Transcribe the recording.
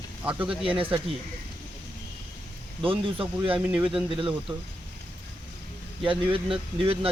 आटोक्यात येण्यासाठी 2 दिवसापूर्वी आम्ही निवेदन दिलेलं होतं. या निवेदनाची.